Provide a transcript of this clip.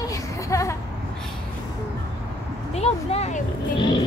Tingog na eh. Tingog.